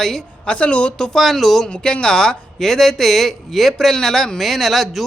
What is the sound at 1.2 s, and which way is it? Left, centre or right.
Speech, centre.